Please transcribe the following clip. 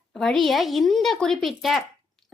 வழியை இந்த குறிப்பிட்ட